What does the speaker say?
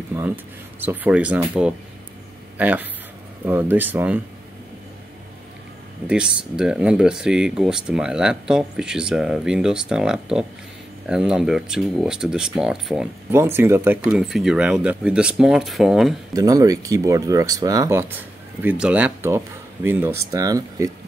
So for example, F, this one, the number 3 goes to my laptop, which is a Windows 10 laptop, and number 2 goes to the smartphone. One thing that I couldn't figure out, that with the smartphone the numeric keyboard works well, but with the laptop, Windows 10, it